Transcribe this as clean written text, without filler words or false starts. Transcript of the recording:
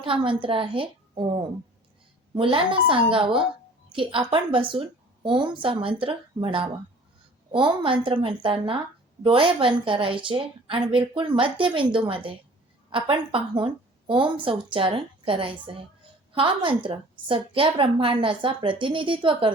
मोठा मंत्र आहे ओम. मुलांना सांगावं की आपण बसून ओमचा मंत्र म्हणावा. ओम मंत्र म्हणताना डोळे बंद करायचे आणि बिलकुल मध्यबिंदूमध्ये आपण पाहून ओमचं उच्चारण करायचं आहे. हा मंत्र सगळ्या ब्रह्मांडाचा प्रतिनिधित्व करतो.